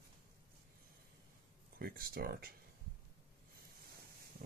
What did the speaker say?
Quick start.